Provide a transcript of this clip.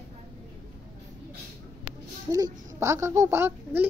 Dali, paak ako, paak. Dali.